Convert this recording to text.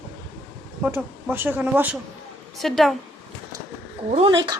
ওঠো, বসো এখানে বসো, সিট ডাউন করো না।